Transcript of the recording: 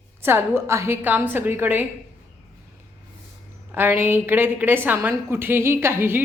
चालू आहे काम सगळीकडे आणि इकडे तिकडे सामान कुठेही काहीही.